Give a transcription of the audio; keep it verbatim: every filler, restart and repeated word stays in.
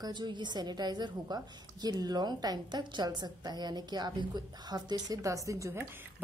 का जो ये सैनिटाइज़र होगा ये लॉन्ग टाइम तक चल सकता है, यानी कि आप इसको हफ्ते से दस दिन जो है।